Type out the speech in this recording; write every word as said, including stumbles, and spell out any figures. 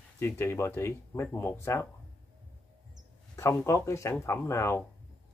Chuyên trị bọ trĩ mét một sáu. Không có cái sản phẩm nào.